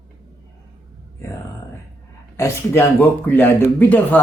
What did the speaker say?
Ya eskiden Gökgüller'de bir defa.